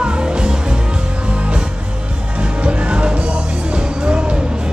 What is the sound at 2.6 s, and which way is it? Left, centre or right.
Music, right.